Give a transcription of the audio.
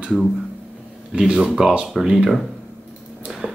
2 liters of gas per liter.